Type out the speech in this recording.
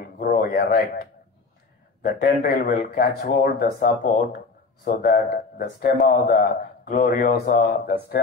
Grow erect. The tendril will catch hold the support so that the stem of the gloriosa, the stem